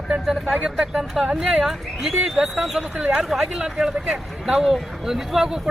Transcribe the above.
ಜನಕ್ಕೆ ಆಗಿರ್ತಕ್ಕಂಥ ಅನ್ಯಾಯ ಇಡೀ ಬೆಸ್ಕಾಂ ಸಂಸ್ಥೆಯಲ್ಲಿ ಯಾರಿಗೂ ಆಗಿಲ್ಲ ಅಂತ ಹೇಳೋದಕ್ಕೆ ನಾವು ನಿಜವಾಗೂ ಕೂಡ.